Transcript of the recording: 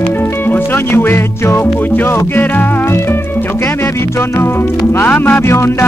Onsonyiwe ekyokukyogera, kyokka ebyo ebitono maama byonda.